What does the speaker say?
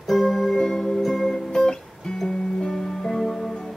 (no speech)